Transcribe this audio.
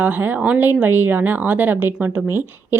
Online வழியிலான Aadhaar update மட்டுமே.